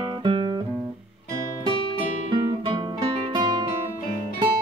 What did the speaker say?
(no speech)